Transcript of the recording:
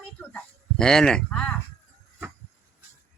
મીઠું થાય. હે ને? હા.